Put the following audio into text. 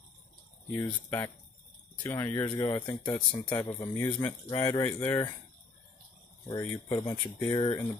Used back 200 years ago. I think that's some type of amusement ride right there, where you put a bunch of beer in the